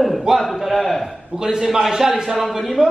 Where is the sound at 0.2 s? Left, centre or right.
Centre.